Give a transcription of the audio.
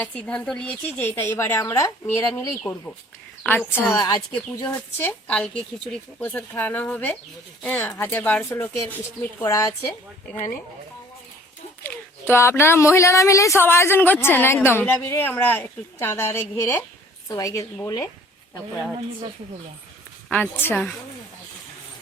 সিদ্ধান্ত নিয়েছি যে এটা এবারে আমরা মেয়েরা মিলেই করব। আচ্ছা। তো আজকে পুজো হচ্ছে, কালকে খিচুড়ি প্রসাদ খাওয়ানো হবে। হ্যাঁ, 1200 লোকের এস্টিমেট করা আছে এখানে। তো আপনারা মহিলারা মিলে সব আয়োজন করছেন একদম? মহিলা মিলে আমরা একটু চাঁদারে ঘেরে সবাইকে বলে তা করা হচ্ছে। আচ্ছা।